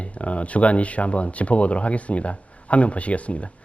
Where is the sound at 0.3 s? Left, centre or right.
Left.